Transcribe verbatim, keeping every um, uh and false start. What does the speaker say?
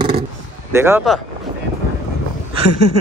देखा पापा?